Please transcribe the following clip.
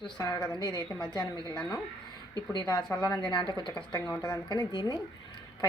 చూస్తున్నారు కదండి, ఇదైతే మధ్యాహ్నం మిగిలినాను. ఇప్పుడు ఇలా చల్లనం తినాలంటే కొంచెం కష్టంగా ఉంటుంది. అందుకని దీన్ని.